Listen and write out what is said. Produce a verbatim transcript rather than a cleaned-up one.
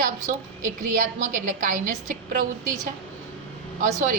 આપશો. એ ક્રિયાત્મક એટલે કાઇનેસ્થિક પ્રવૃત્તિ છે, સોરી.